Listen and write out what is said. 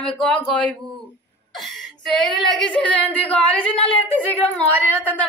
ଆମେ କଣ କହିବୁ? ସେଇଥିଲାଗି ସେ ସେମିତି କରିଛି, ନହେଲେ ଏତେ ଶୀଘ୍ର ମରିନଥାନ୍ତା।